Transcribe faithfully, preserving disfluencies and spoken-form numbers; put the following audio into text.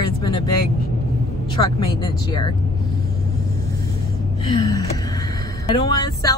It's been a big truck maintenance year. I don't want to sell.